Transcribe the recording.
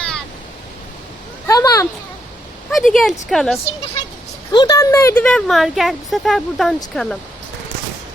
Tamam. Hadi gel çıkalım. Şimdi hadi çık. Buradan merdiven var, gel. Bu sefer buradan çıkalım.